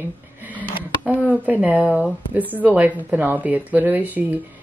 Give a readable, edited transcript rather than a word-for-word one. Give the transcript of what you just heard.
Oh, Penel. This is the life of Penelope. It's literally she